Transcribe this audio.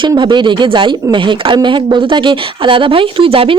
ভীষণভাবে রেগে যায় মেহেক। আর মেহেক বলতে থাকে, আর দাদা ভাই তুই যাবি?